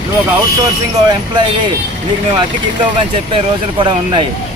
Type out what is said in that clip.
నువ్వు ఒక out sourcing employee, నీకు మేము అద్దెకి ఇల్లు ఇవ్వమని చెప్పే రోజులు కూడా ఉన్నాయి.